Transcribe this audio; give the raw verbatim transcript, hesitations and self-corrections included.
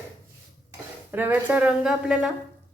रव्याचा रंग आपल्याला.